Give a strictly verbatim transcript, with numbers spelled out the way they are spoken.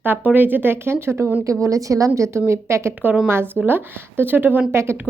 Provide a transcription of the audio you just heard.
তারপরে এই যে দেখেন, ছোটো বোনকে বলেছিলাম যে তুমি প্যাকেট করো মাছগুলো, তো ছোটো বোন প্যাকেট।